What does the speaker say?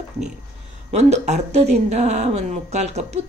ನೀರು, ಒಂದು ಅರ್ಧದಿಂದ ಒಂದು ಮುಕ್ಕಾಲು ಕಪ್ಪು.